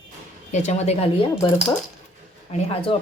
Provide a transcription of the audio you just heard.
याच्यामध्ये घालूया बर्फ आणि हा जो.